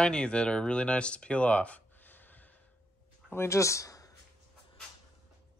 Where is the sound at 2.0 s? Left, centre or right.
Left.